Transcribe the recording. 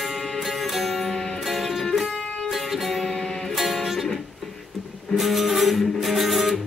(no speech)